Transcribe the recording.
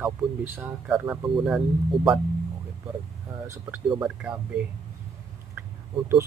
Ataupun bisa karena penggunaan obat seperti obat KB. Untuk